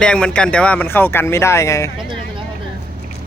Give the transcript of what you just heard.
แรงเหมือนกันแต่ว่ามันเข้ากันไม่ได้ไง แป๊บนึงนะแป๊บนึง